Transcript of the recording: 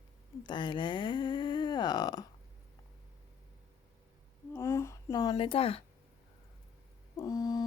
ตายแล้ว อ๋อนอนเลยจ้ะ